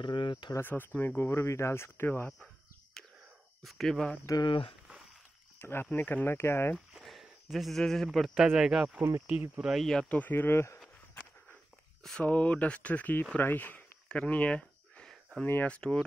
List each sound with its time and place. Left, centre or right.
0.0 s speech: left
0.6 s speech: left
2.4 s a sound: centre
3.6 s speech: centre
4.5 s speech: left
5.6 s speech: left
7.0 s speech: centre
9.3 s speech: centre
9.7 s speech: centre
10.0 s speech: left
12.2 s speech: centre
14.0 s a sound: centre
15.6 s speech: centre